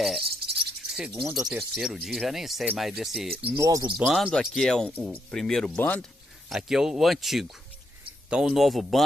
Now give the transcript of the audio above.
Segundo ou terceiro dia, já nem sei mais desse novo bando. Aqui é o primeiro bando, aqui é o antigo. Então o novo bando.